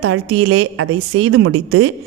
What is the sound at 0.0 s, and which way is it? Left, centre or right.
A woman's voice, right.